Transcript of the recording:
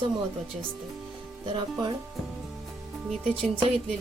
महत्त्वाची असते. तर मी इथे चिंच घेतलेली.